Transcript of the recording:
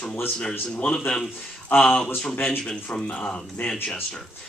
From listeners, and one of them was from Benjamin from Manchester.